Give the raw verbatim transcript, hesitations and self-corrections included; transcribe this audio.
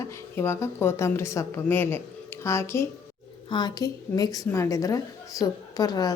ಇವಾಗ ಕೊತ್ತಂಬರಿ ಸೊಪ್ಪು ಮೇಲೆ ಹಾಕಿ ಹಾಕಿ ಮಿಕ್ಸ್ ಮಾಡಿದ್ರೆ ಸೂಪರ್.